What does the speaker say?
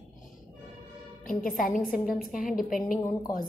इनके signing symptoms क्या हैं? Depending on cause.